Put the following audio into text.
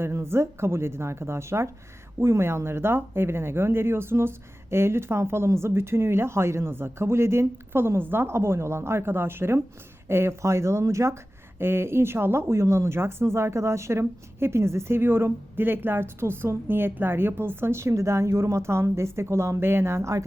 Kabul edin arkadaşlar. Uymayanları da evrene gönderiyorsunuz. Lütfen falımızı bütünüyle hayrınıza kabul edin. Falımızdan abone olan arkadaşlarım faydalanacak. İnşallah uyumlanacaksınız arkadaşlarım. Hepinizi seviyorum. Dilekler tutulsun, niyetler yapılsın. Şimdiden yorum atan, destek olan, beğenen arkadaşlarım.